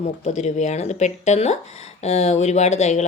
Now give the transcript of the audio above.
30 രൂപയാണ്. ഇത് പെട്ടെന്ന് ഒരുപാട് തൈകൾ.